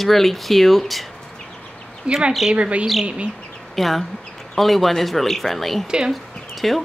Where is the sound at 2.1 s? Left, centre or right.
Right.